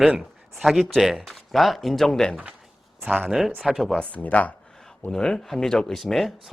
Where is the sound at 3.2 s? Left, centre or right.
Centre.